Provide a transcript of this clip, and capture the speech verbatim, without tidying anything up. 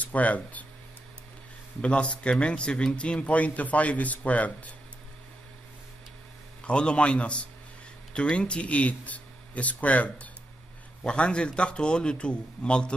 Squared plus كمان سبعتاشر point five squared. هقول له minus twenty-eight squared، وهنزل تحت وأقول له اتنين.